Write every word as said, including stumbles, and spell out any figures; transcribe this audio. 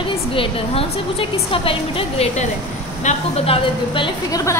Is greater. हमसे पूछा किसका पेरीमीटर ग्रेटर है। मैं आपको बता देती हूँ, पहले फिगर बना।